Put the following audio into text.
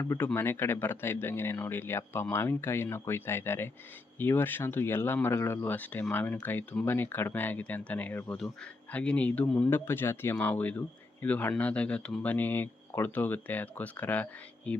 ಬಿಟ್ಟು ಮನೆ ಕಡೆ ಬರ್ತಾ ಇದ್ದಂಗೆ ನೋಡಿ ಇಲ್ಲಿ ಅಪ್ಪ ಮಾವಿನಕಾಯಿಯನ್ನು ಕೊಯ್ತಾ ಇದ್ದಾರೆ. ಈ ವರ್ಷ ಅಂತೂ ಎಲ್ಲ ಮರಗಳಲ್ಲೂ ಅಷ್ಟೇ ಮಾವಿನಕಾಯಿ ತುಂಬಾ ಕಡಿಮೆ ಆಗಿದೆ ಅಂತಲೇ ಹೇಳ್ಬೋದು. ಹಾಗೆಯೇ ಇದು ಮುಂಡಪ್ಪ ಜಾತಿಯ ಮಾವು. ಇದು ಹಣ್ಣಾದಾಗ ತುಂಬಾ ಕೊಳ್ತೋಗುತ್ತೆ. ಅದಕ್ಕೋಸ್ಕರ ಈ.